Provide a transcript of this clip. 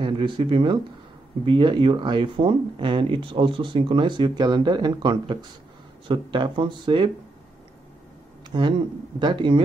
And receive email via your iPhone, and it's also synchronize your calendar and contacts. So tap on save, and that email.